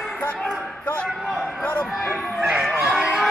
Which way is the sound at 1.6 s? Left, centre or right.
Left.